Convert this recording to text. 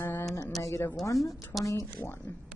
then negative 121.